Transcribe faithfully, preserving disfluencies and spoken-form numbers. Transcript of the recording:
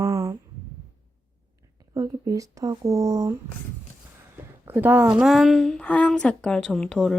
가격이 비슷하고, 그 다음은 하얀 색깔 점토를.